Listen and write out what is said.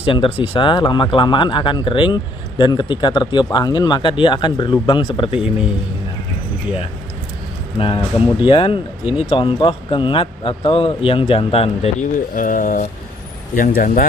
Yang tersisa lama-kelamaan akan kering, dan ketika tertiup angin maka dia akan berlubang seperti ini. Nah, ini dia. Nah, kemudian ini contoh kengat atau yang jantan. Jadi yang jantan.